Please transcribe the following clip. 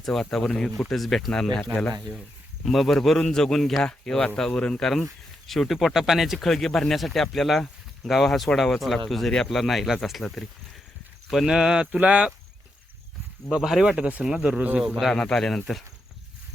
वातावरण हे कुठेच भेटणार नाही आपल्याला. नाही, हो. मग भरभरून जगून घ्या हे वातावरण, कारण शेवटी पोटा पाण्याची खळगी भरण्यासाठी आपल्याला गाव हा सोडावाच लागतो, जरी आपला नाईलाज असला तरी. पण तुला भारी वाटत असेल ना दररोज हो, भारी. रानात आल्यानंतर?